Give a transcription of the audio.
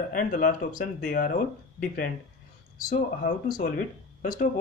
And the last option, they are all different. So how to solve it? First of